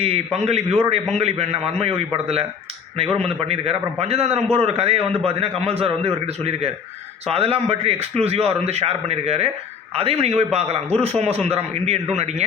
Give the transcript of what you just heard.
பங்களிப்பு, இவருடைய பங்களிப்பு என்ன மர்மயோகி படத்தில் இவரும் வந்து பண்ணியிருக்காரு. அப்புறம் பஞ்சதந்திரம் போகிற ஒரு கதையை வந்து பார்த்தீங்கன்னா கமல் சார் வந்து இவர்கிட்ட சொல்லியிருக்காரு. ஸோ அதெல்லாம் பற்றி எக்ஸ்க்ளூசிவாக அவர் வந்து ஷேர் பண்ணியிருக்காரு. அதையும் நீங்கள் போய் பார்க்கலாம். குரு சோமசுந்தரம் இந்தியன் 2 நடிங்க.